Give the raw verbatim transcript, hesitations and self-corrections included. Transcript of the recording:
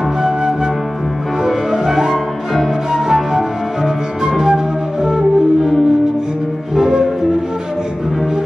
(no speech)